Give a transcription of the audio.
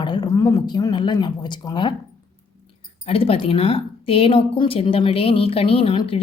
ரொம்ப முக்கியம், நல்லா ஞாபகம் வச்சுக்கோங்க. அடுத்து பார்த்தீங்கன்னா தேனோக்கும் செந்தமிழே நீ கனி நான் கிழி.